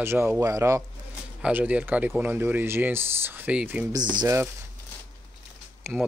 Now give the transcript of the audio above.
حاجة واعرة، حاجة ديال qualité d'origine، خفيفين بزاف.